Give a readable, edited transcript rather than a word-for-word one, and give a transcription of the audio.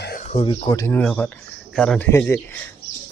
খুবই কঠিন ব্যাপার, কারণ এই যে।